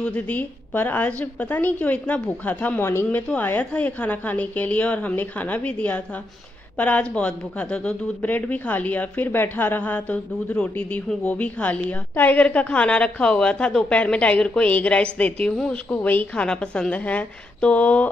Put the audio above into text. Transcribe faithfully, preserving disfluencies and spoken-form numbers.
दूध दी, पर आज पता नहीं क्यों इतना भूखा था। मॉर्निंग में तो आया था ये खाना खाने के लिए और हमने खाना भी दिया था, पर आज बहुत भूखा था तो दूध ब्रेड भी खा लिया। फिर बैठा रहा तो दूध रोटी दी हूँ, वो भी खा लिया। टाइगर का खाना रखा हुआ था, दोपहर में टाइगर को एग राइस देती हूँ, उसको वही खाना पसंद है। तो।